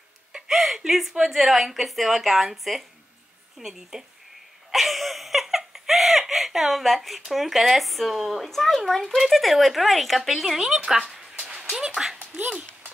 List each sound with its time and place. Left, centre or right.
0.3 s a woman's voice: centre
4.6 s giggle: centre
8.5 s speech: centre
11.3 s a sound: centre
12.4 s speech: right